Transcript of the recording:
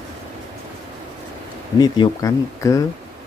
Ini tiupkan ke